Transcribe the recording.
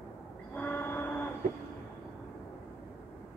(no speech)